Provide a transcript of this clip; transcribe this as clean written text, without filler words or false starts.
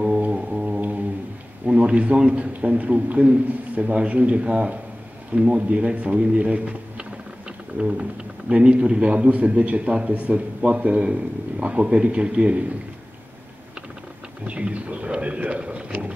Un orizont pentru când se va ajunge ca, în mod direct sau indirect, veniturile aduse de cetate să poată acoperi cheltuielile? Deci există o strategie asta, spun.